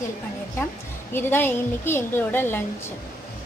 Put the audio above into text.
பண்ணியிருக்கேன். இதுதான் இன்றைக்கி எங்களோட லஞ்சு.